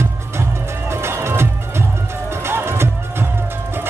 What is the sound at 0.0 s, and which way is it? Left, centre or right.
Music, right.